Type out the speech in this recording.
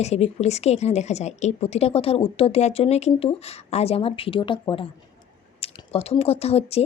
Civic পুলিশকে এখানে দেখা যায়। এই প্রতিটা কথার উত্তর দেওয়ার জন্যই কিন্তু আজ আমার ভিডিওটা করা। প্রথম কথা হচ্ছে।